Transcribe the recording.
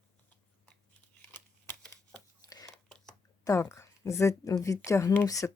Так, відтягнувся.